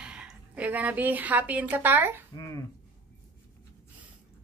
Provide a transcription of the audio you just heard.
You're gonna be happy in Qatar? Mm.